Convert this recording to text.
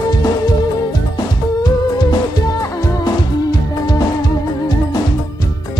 Pujaan.